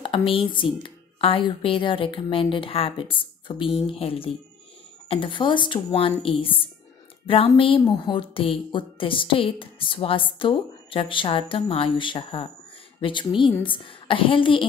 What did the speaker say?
Amazing Ayurveda recommended habits for being healthy. And the first one is Brahme Muhurte Uttishtet Swasto Rakshartham Ayushaha, which means a healthy